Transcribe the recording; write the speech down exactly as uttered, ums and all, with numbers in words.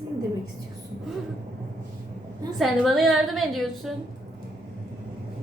Mi demek istiyorsun? Sen de bana yardım ediyorsun.